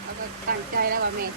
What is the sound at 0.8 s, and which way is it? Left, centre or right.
Speech, right.